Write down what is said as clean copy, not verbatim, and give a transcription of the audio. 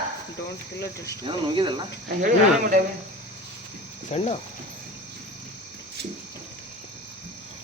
Don't kill, just ಏನೋ ನುಗ್ಗಿದಲ್ಲ. ಹೇಳಿ. ಸಣ್ಣ.